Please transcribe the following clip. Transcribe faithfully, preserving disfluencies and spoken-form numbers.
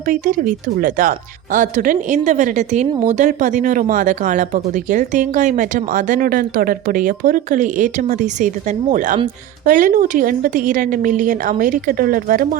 தெரிவித்துள்ளது. அத்துடன் இந்த வருடத்தின் முதல் பதினோரு மாத கால பகுதியில் தேங்காய் மற்றும் அதனுடன் தொடர்புடைய பொருட்களை ஏற்றுமதி செய்ததன் மூலம் எழுநூற்றி எண்பத்தி இரண்டு மில்லியன் அமெரிக்க டாலர் வருமானம்.